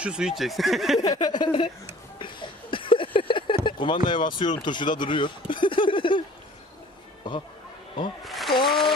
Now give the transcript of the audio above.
Şu suyu içeceksin. Kumandaya basıyorum, turşuda duruyor. Aha. Aha.